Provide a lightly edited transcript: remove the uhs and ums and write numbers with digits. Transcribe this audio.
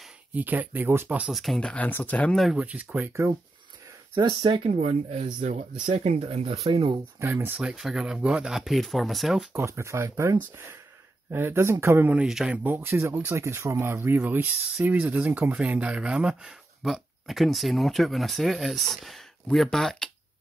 The Ghostbusters kind of answer to him now, which is quite cool. So this second one is the second and the final Diamond Select figure I've got that I paid for myself, cost me £5. It doesn't come in one of these giant boxes. It looks like it's from a re-release series. It doesn't come with any diorama, but I couldn't say no to it when I say it. It's We're Back.